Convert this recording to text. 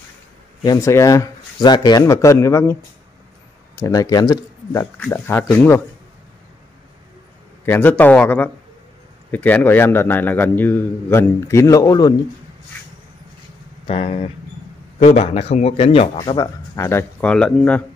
Em sẽ ra kén và cân các bác nhé. Hiện nay kén đã khá cứng rồi. Kén rất to các bác. Cái kén của em đợt này là gần như gần kín lỗ luôn nhé. Và cơ bản là không có kén nhỏ các bạn. À đây có lẫn.